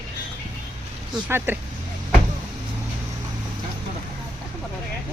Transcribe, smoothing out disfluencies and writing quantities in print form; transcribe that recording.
ಹತ್ರಿ.